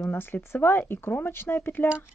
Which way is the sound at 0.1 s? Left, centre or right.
Left.